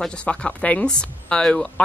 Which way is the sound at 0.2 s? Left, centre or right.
Centre.